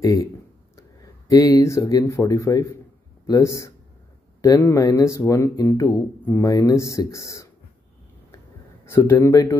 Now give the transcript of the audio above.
A. A is again 45 plus 10 minus 1 into minus 6. So 10 by 2.